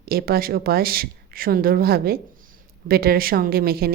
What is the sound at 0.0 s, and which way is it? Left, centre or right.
A woman's voice, right.